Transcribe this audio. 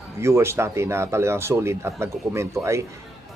Viewers natin na talagang solid at nagkukomento ay.